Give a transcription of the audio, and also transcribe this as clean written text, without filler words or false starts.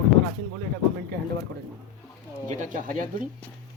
পরিবার আছেন বলে এটা গভর্নমেন্টকে হ্যান্ড ওভার করেন, যেটা হচ্ছে হাজারদুয়ারি।